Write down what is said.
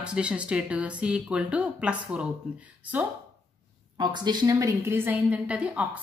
Oxidation state C equal to +4 అవుతుంది. So oxidation number increase అయిందంటే అది.